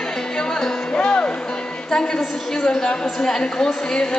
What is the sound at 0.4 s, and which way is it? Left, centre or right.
Music, centre.